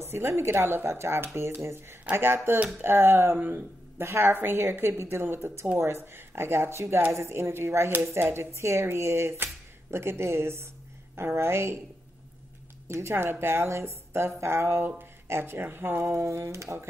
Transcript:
See, let me get all up out y'all business. I got the Hierophant here. Could be dealing with the Taurus. I got you guys' energy right here, Sagittarius. Look at this. All right. You trying to balance stuff out at your home. Okay.